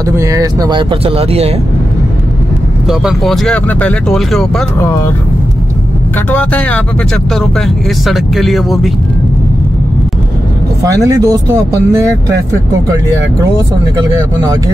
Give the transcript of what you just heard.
आदमी है, इसने वाइपर चला दिया है। तो अपन पहुंच गए अपने पहले टोल के ऊपर और कटवाते हैं यहाँ पे 75 रुपये इस सड़क के लिए, वो भी। तो फाइनली दोस्तों अपन ने ट्रैफिक को कर लिया है क्रॉस और निकल गए अपन आगे।